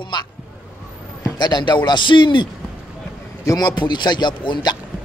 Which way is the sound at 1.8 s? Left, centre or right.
Left.